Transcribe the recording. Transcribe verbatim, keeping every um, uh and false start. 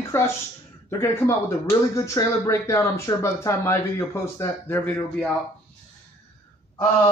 Crush. They're gonna come out with a really good trailer breakdown. I'm sure by the time my video posts that, their video will be out. Uh,